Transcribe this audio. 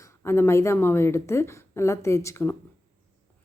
அந்த மைதா மாவை எடுத்து நல்லா தேய்ச்சிக்கணும்.